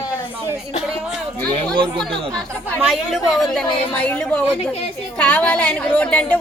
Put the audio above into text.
మీరు ఏం కోరుకుంటున్నారు? మా ఇల్లు పోవద్దని, మా ఇల్లు పోవద్దు, కావాలి ఆయనకు రోడ్డు అంటే.